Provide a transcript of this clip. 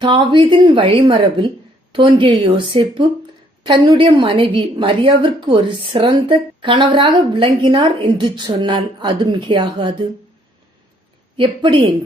தாவீதின் வழிமரபில் தோன்றிய யோசேப்பு தன்னுடைய மனைவி மரியாவிற்கு ஒரு சிறந்த கணவராக விளங்கினார் என்று சொன்னால் அது மிகையாகாது. எப்படி?